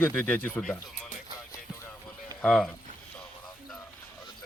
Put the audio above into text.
घेतोय त्याची सुद्धा. हा.